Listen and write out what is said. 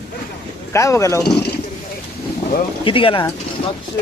काय बघायला हो? किती गेला हा?